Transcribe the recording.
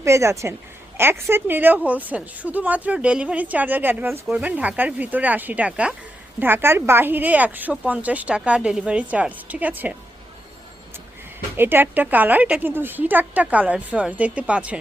পেয়ে যাচ্ছেন। এক সেট নিলেও হোলসেল, শুধুমাত্র ডেলিভারি চার্জ আগে অ্যাডভান্স করবেন। ঢাকার ভিতরে 80 টাকা, ঢাকার বাহিরে 150 টাকা ডেলিভারি চার্জ, ঠিক আছে? এটা একটা কালার, এটা কিন্তু হিট একটা কালার দেখতে পাচ্ছেন।